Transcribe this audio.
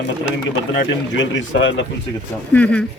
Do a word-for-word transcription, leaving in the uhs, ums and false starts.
ನಮ್ಮ ಹತ್ರ ನಿಮಗೆ ಭರತನಾಟ್ಯಂ ಜ್ಯುವೆಲ್ರೀಸ್ ಸಹ ಎಲ್ಲ ಫುಲ್ ಸಿಗುತ್ತೆ. ಹ್ಞೂ ಹ್ಞೂ.